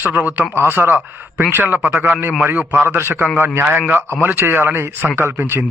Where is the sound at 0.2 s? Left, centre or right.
Right.